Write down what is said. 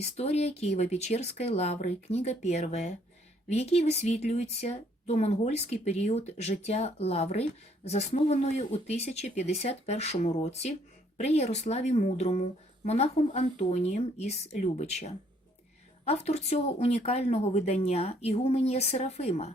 История Киево-Печерской лавры, книга первая, в якій висвітлюється домонгольський період життя лаври, заснованої у 1051 році при Ярославі Мудрому, монахом Антонієм із Любеча. Автор цього унікального видання – ігуменія Серафима.